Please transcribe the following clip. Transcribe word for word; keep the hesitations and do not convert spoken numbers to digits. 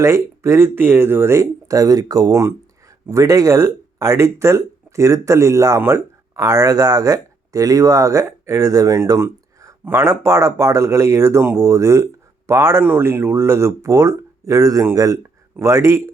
பிரித்து எழுதுவதை தவிர்க்கவும். விடைகள் அடித்தல் திருத்தல் இல்லாமல் அழகாக தெளிவாக எழுத வேண்டும். மனப்பாட பாடல்களை எழுதும்போது பாடநூலில் உள்ளது போல் எழுதுங்கள். வடி.